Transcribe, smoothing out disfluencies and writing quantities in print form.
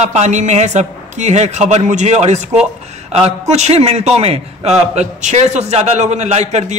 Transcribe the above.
पानी में है, सबकी है खबर मुझे, और इसको कुछ ही मिनटों में 600 से ज़्यादा लोगों ने लाइक कर दिया।